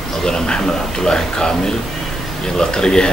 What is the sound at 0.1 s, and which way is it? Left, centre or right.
A man's voice, centre.